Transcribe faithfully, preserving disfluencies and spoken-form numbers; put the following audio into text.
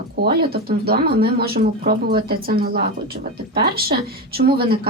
Колі, тобто вдома ми можемо пробувати це налагоджувати. Перше, чому виникає